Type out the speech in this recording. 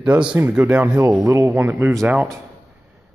It does seem to go downhill a little when it moves out.